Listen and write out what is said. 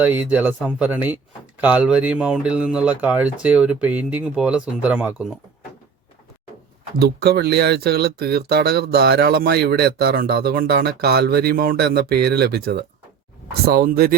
ഈ ജലസംഭരണി കാൽവരി മൗണ്ടിൽ നിന്നുള്ള കാഴ്ചയെ ഒരു പെയിന്റിംഗ് പോലെ സുന്ദരമാക്കുന്നു. ദുഃഖ വെള്ളിയാഴ്ചകളിൽ തീർത്ഥാടകർ ധാരാളമായി ഇവിടെ എത്താറുണ്ട്. അതുകൊണ്ടാണ് കാൽവരി മൗണ്ട് എന്ന പേര് ലഭിച്ചത്. സൗന്ദര്യ.